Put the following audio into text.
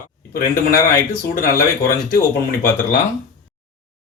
இப்போ 2 மணி நேரம் ஆகிட்டு சூடு நல்லாவே குறைஞ்சிட்டு ஓப்பன் பண்ணி பார்த்துடலாம்.